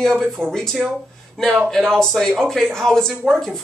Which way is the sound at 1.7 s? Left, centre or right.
Centre.